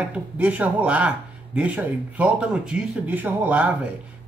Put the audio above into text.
Então deixa rolar. Deixa, solta a notícia, deixa rolar, velho.